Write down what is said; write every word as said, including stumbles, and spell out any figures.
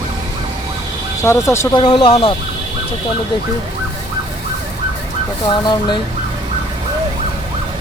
সাড়ে চারশো টাকা হলো আনার। আচ্ছা, তাহলে দেখি, টাকা আনার নেই।